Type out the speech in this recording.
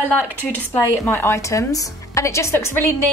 I like to display my items, and it just looks really neat.